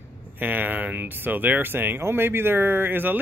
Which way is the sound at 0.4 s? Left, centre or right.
Right.